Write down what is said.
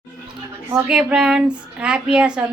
Okay friends, ஹாப்பியாக.